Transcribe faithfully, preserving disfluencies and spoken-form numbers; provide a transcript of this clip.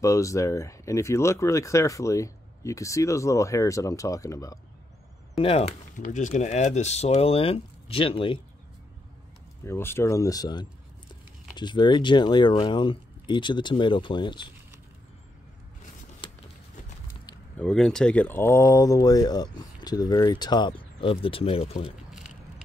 Exposed there. And if you look really carefully, you can see those little hairs that I'm talking about. Now, we're just gonna add this soil in gently. Here, we'll start on this side. Just very gently around each of the tomato plants. And we're gonna take it all the way up to the very top of the tomato plant.